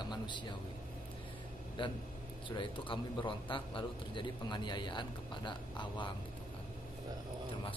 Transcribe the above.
Manusiawi. Dan sudah itu kami berontak, lalu terjadi penganiayaan kepada Awang gitu kan. Termasuk.